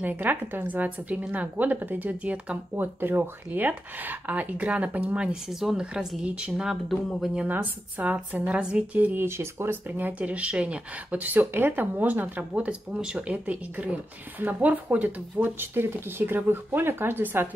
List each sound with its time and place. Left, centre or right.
0.0 s a woman's voice: right; by 7.0 s centre
7.4 s a woman's voice: right